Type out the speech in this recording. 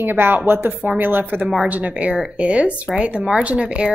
About what the formula for the margin of error is, right? The margin of error